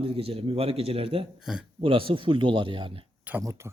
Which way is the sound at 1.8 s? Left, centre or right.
Right.